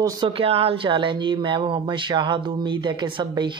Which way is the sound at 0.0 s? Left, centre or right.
Centre.